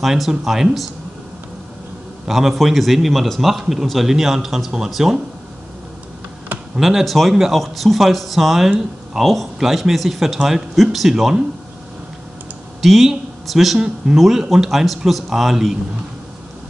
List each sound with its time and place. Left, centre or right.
0.0 s a man's voice: centre
2.2 s a man's voice: centre
6.8 s a man's voice: centre
8.6 s a man's voice: centre
12.8 s speech: centre
13.7 s speech: centre
14.1 s a man's voice: centre